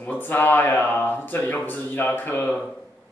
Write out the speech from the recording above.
怎么炸呀？这里又不是伊拉克。